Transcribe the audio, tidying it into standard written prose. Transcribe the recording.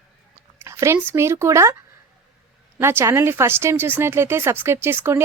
Friends, మీరు కూడా నా ఛానల్ని ఫస్ట్ టైం చూసినట్లయితే సబ్స్క్రైబ్ చేసుకోండి.